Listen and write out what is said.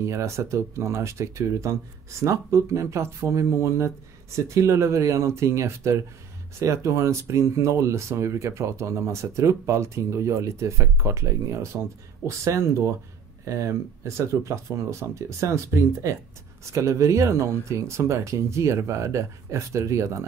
Sätta upp någon arkitektur, utan snabbt upp med en plattform i molnet, se till att leverera någonting efter, säg att du har en sprint 0 som vi brukar prata om, där man sätter upp allting och gör lite effektkartläggningar och sånt. Och sen då sätter upp plattformen då samtidigt. Sen sprint 1 ska leverera någonting som verkligen ger värde efter redan.